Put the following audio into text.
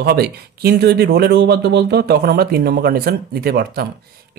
হবে। কিন্তু যদি রোলের উপপাদ্য বলতো, তখন আমরা 3 নম্বর কন্ডিশন নিতে পারতাম।